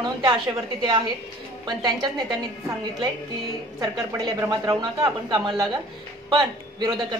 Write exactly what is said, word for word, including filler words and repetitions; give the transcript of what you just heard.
म्हणून त्या आशेवरती ते आहेत. पण त्यांच्याच नेत्यांनी सांगितलंय की सरकार पडेल या भ्रमात राहू नका, आपण कामाला लागा. पण विरोधकांना.